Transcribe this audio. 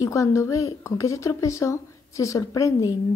Y cuando ve con qué se tropezó, se sorprende.